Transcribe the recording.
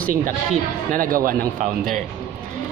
Using the kit na nagawa ng founder.